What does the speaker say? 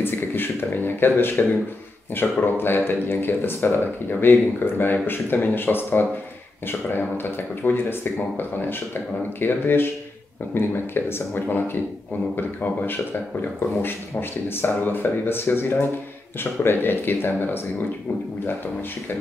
Picike kis süteménnyel kedveskedünk, és akkor ott lehet egy ilyen kérdezz-felelek így a végén, körbeálljuk a süteményes asztalt, és akkor elmondhatják, hogy hogy érezték magukat, van esetleg valami kérdés. Ott mindig megkérdezem, hogy van, aki gondolkodik abban esetleg, hogy akkor most így a szálloda felé veszi az irányt, és akkor egy-két ember azért úgy látom, hogy sikerül.